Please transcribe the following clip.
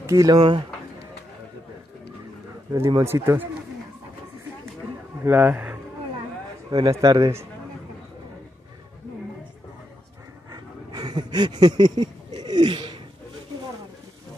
Kilo. Los limoncitos. Hola. Buenas tardes.